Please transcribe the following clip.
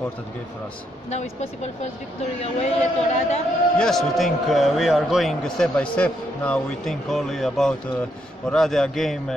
Important game for us. Now it's possible first victory away at Oradea? Yes, we think we are going step by step. Now we think only about Oradea game.